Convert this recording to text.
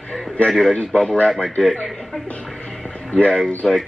Yeah, dude, I just bubble wrapped my dick. Yeah, it was like.